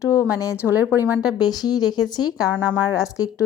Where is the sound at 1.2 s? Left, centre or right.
Left.